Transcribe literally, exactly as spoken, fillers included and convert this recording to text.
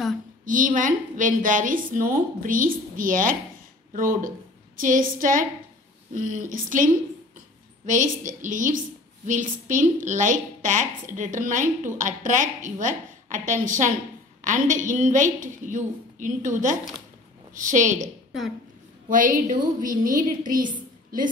Even when there is no breeze, their broad chested, mm, slim waist leaves will spin like tacks, determined to attract your attention and invite you into the shade. Why do we need trees? List.